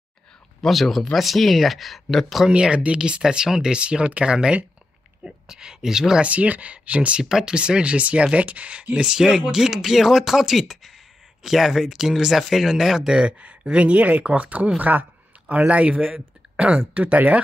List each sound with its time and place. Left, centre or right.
0.6 s speech: centre
2.7 s speech: right
3.2 s speech: centre
6.2 s speech: right
7.2 s speech: centre; by 8.8 s right
8.9 s speech: right
13.1 s speech: right
14.8 s speech: right